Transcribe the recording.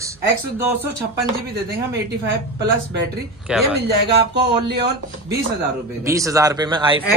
X 256 GB दे देंगे हम, 85 plus battery. ये मिल जाएगा आपको ओनली ऑन 20,000 रुपए। 20,000 रुपए में।